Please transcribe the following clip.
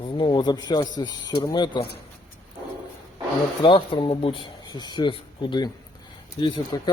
Знову запчасті з чермета. На трактор, мабуть, ще куди. Є отака.